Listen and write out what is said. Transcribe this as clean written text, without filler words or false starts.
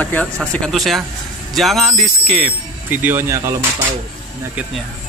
Saksikan terus ya. Jangan di skip videonya kalau mau tahu penyakitnya.